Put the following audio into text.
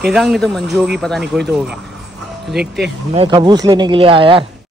केजांग नहीं तो मंजू होगी, पता नहीं कोई तो होगा। तो देखते हैं। मैं खबूस लेने के लिए आया यार।